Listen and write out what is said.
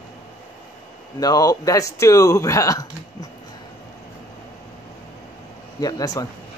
No, that's two, bro. Yep, that's one.